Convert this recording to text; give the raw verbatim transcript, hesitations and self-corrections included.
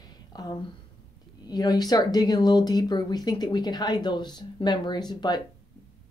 Um, you know, you start digging a little deeper. We think that we can hide those memories, but